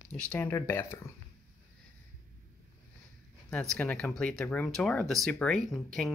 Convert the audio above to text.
Your standard bathroom. That's going to complete the room tour of the Super 8 in King